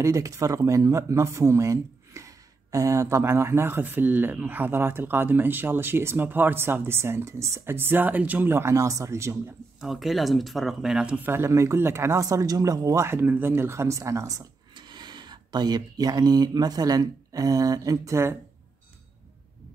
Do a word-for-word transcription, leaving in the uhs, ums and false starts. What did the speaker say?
أريدك تفرق بين مفهومين. آه طبعا راح ناخذ في المحاضرات القادمة ان شاء الله شيء اسمه parts of the sentence، أجزاء الجملة وعناصر الجملة. okay، لازم تفرق بيناتهم. فلما يقول لك عناصر الجملة، هو واحد من ذني الخمس عناصر. طيب، يعني مثلا آه انت.